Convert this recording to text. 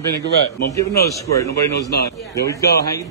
Vinaigrette. I'm gonna give another squirt. Nobody knows nothing. Here we go. How you